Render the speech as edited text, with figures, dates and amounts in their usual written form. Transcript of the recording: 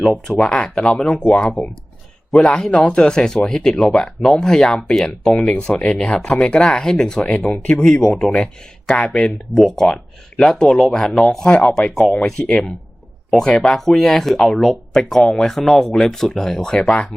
ลบถูกป่ะอ่ะแต่เราไม่ต้องกลัวครับผม เวลาที่น้องเจอเศษส่วนที่ติดลบอะน้องพยายามเปลี่ยนตรง1ส่วน n เนี่ยครับทำไงก็ได้ให้1ส่วน n ตรงที่พี่วงตรงนี้กลายเป็นบวกก่อน แล้วตัวลบอะฮะน้องค่อยเอาไปกองไว้ที่ m โอเคป่ะพูดง่ายๆคือเอาลบไปกองไว้ข้างนอกวงเล็บสุดเลยโอเคป่ะ